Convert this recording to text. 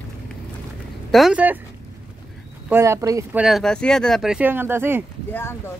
Entonces, por las vacías de la presión anda así. Ya ando.